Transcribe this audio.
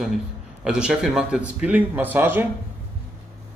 Ja nicht. Also Chefin macht jetzt Peeling, Massage.